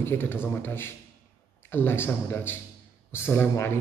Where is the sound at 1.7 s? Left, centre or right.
Left.